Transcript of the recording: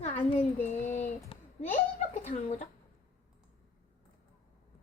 아는데 왜 이렇게 당한 거죠?